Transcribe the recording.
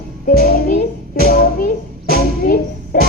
23, 24, 25.